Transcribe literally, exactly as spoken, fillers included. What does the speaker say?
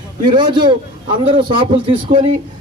ఈరోజు అందరూ షాపులు తీసుకొని.